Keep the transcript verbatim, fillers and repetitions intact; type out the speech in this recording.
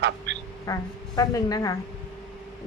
ครับ ค่ะแป๊บหนึ่งนะคะ